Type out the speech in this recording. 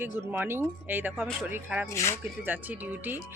Good morning. এই দেখো, আমি শরীর খারাপ নিয়েও কিন্তু যাচ্ছি ডিউটি।